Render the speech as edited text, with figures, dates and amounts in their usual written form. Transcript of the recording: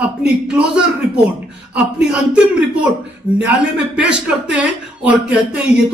अपनी closure report, अपनी अंतिम रिपोर्ट न्यायालय में पेश करते हैं और कहते हैं ये।